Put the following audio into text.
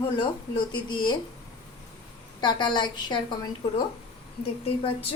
হলো লতি দিয়ে। Tata, like share comment করো। দেখতেই পাচ্ছ।